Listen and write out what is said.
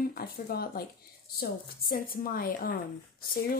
I forgot, like, so since my cereal.